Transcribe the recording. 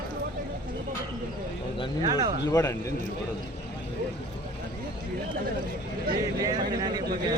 నిలబడండి, నిలబడదు.